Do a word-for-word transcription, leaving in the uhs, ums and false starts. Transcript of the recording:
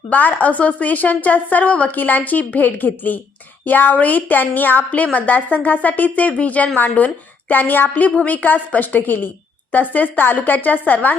बार असोसिएशनच्या सर्व वकिलांची भेट घेतली. यावेळी त्यांनी आपले मतदारसंघासाठीचे व्हिजन मांडून त्यांनी आपली भूमिका स्पष्ट केली. तसेच तालुक्याच्या सर्वांगीण.